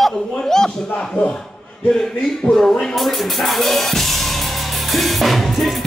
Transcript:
The one you should lock up. Hit a knee, put a ring on it, and knock it up.